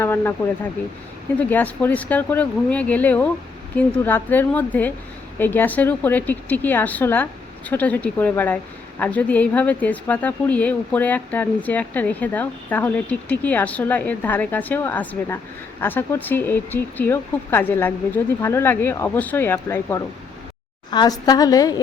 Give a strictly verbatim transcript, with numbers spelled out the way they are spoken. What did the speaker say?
বান্না করে থাকি। কিন্তু গ্যাস পরিষ্কার করে ঘুমিয়ে গেলেও কিন্তু রাত্রের মধ্যে এই গ্যাসের উপরে টিকটিকি আরশোলা ছোটাছুটি করে বেড়ায়। আর যদি এইভাবে তেজপাতা পুড়িয়ে উপরে একটা নিচে একটা রেখে দাও, তাহলে টিকটিকি আরশোলা এর ধারে কাছেও আসবে না। আশা করছি এই ট্রিকটিও খুব কাজে লাগবে। যদি ভালো লাগে অবশ্যই অ্যাপ্লাই করো। আজ তাহলে।